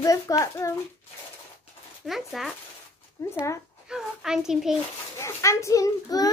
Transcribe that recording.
We've got them. And that's that. What's that? I'm team pink. I'm team blue.